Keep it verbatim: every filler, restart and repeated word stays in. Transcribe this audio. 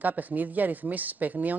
Παιχνίδια, ρυθμίσεις παιγνίων.